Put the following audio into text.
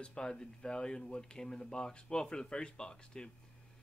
Just by the value and what came in the box. Well, for the first box, too.